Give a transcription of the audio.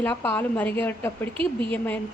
ఇలా పాలు మరిగేటప్పటికి బియ్యం.